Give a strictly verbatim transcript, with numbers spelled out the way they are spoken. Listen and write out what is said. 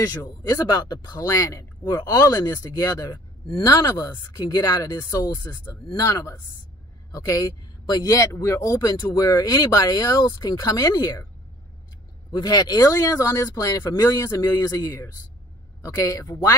It's about the planet. We're all in this together. None of us can get out of this soul system. None of us. Okay? But yet we're open to where anybody else can come in here. We've had aliens on this planet for millions and millions of years. Okay? If why